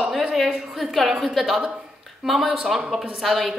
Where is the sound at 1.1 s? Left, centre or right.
Centre.